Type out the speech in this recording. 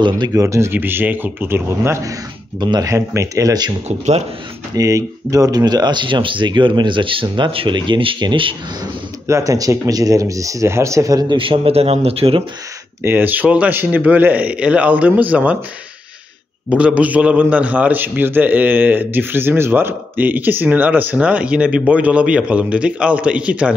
Alındı. Gördüğünüz gibi J kulpludur bunlar. Bunlar handmade el açımı kulplar. Dördünü de açacağım size görmeniz açısından. Şöyle geniş geniş. Zaten çekmecelerimizi size her seferinde üşenmeden anlatıyorum. Soldan şimdi böyle ele aldığımız zaman burada buzdolabından hariç bir de difrizimiz var. İkisinin arasına yine bir boy dolabı yapalım dedik. Alta iki tane.